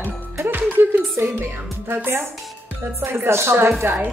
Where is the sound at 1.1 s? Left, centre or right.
Right.